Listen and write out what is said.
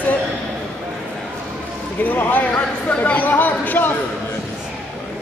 It. They're getting a little higher. They're getting a little higher. Push off.